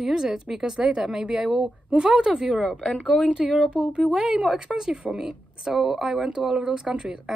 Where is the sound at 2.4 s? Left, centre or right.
Centre.